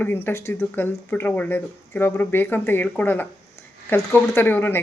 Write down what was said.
Interest ಇದ್ದು ಕಲ್ತ್ಬಿಟ್ರೆ ಒಳ್ಳೆಯದು. ಕೆಲವೊಬ್ಬರು ಬೇಕಂತ ಹೇಳ್ಕೊಡಲ್ಲ, ಕಲ್ತ್ಕೊಬಿಡ್ತಾರೆ ಇವರು.